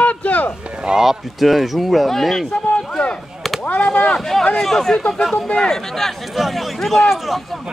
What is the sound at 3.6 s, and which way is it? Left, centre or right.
Chop, left.